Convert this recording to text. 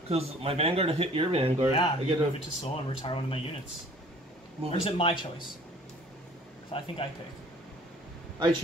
Because my Vanguard hit your Vanguard. I get to Yeah, you move it to soul and retire one of my units. Or is it my choice? I think I pick. I